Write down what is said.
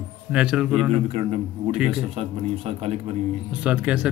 Natural ये भी Ruby corundum would के साथ बनी हुई, साथ काले की बनी हुई है। उस्ताद कैसर।